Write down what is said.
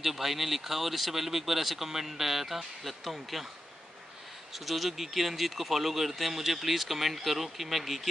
जब भाई ने लिखा, और इससे पहले भी एक बार ऐसे कमेंट आया था, लगता हूँ क्या। सो जो जो गीकी रंजीत को फॉलो करते हैं मुझे प्लीज़ कमेंट करो कि मैं गीकी।